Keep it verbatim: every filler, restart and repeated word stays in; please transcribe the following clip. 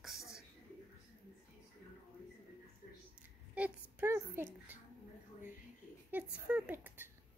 It's perfect. It's perfect.